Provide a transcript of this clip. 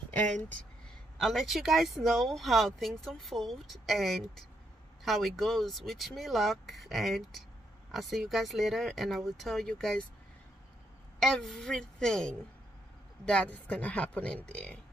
And I'll let you guys know how things unfold and how it goes. Wish me luck, and I'll see you guys later, and I will tell you guys everything that is gonna happen in there.